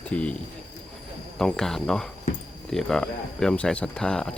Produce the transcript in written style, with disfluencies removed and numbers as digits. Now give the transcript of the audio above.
ที่ ต้องการเนาะ ที่ก็เริ่มใส่ศรัทธาอ